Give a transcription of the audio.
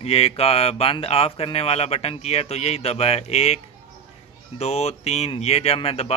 ये का बंद ऑफ करने वाला बटन किया तो यही दबा है, 1 2 3। ये जब मैं दबा।